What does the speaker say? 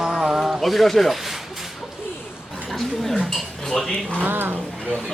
어디 가세요? Wow.